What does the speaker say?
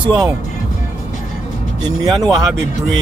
So nnua no wɔ ha bebree.